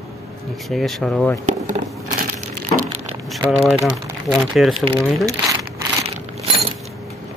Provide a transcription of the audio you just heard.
Nexiaga sharovoy. Sharovoydan o'ng terisi bo'lmaydi.